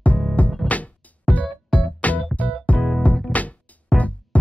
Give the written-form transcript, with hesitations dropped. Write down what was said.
(no speech)